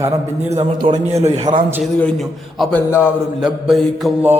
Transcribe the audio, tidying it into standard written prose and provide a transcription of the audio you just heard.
കാരണം പിന്നീട് നമ്മൾ തുടങ്ങിയല്ലോ, ഇഹ്റാം ചെയ്തു കഴിഞ്ഞു. അപ്പോൾ എല്ലാവരും ലബ്ബൈക.